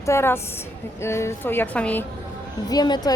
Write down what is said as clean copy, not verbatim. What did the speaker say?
Teraz to jak sami wiemy, to